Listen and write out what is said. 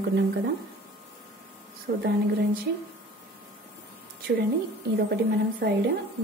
అనుకున్నాం కదా, సో దాని గురించి చూడండి. ఇదొకటి మనం సైడ్.